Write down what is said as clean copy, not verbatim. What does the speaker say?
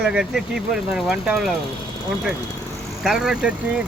కడితే టీ పొడి మన వన్ టౌన్లో ఉంటుంది. కలర్ వచ్చి.